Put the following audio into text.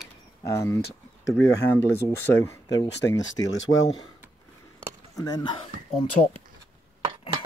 And the rear handle is also, they're all stainless steel as well. And then on top,